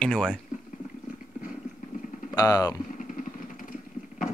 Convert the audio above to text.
Anyway.